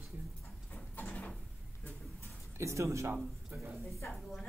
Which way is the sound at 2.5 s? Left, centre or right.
Right.